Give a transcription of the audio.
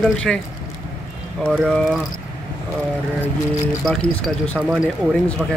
Tray और ये बाकी इसका जो सामान है, ओ-रिंग्स वगैरह।